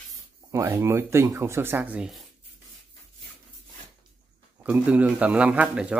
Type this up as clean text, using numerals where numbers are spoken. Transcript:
Ngoại hình mới tinh, không xuất sắc gì. Cứng tương đương tầm 5H để cho.